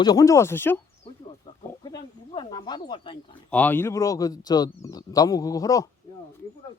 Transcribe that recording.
어제 혼자 왔었쇼? 그렇지 왔다. 그냥 일부러 나마도 갔다니까. 아, 일부러 그 저 나무 그거 하러? 야, 일부러.